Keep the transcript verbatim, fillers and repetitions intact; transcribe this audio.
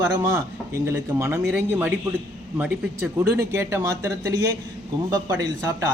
வரமா, எங்களுக்கு மனமிறங்கி மடிப்பிடி மடிப்பிச்ச குடுன்னு கேட்ட மாத்திரத்திலேயே கும்பப்படையில் சாப்பிட்ட.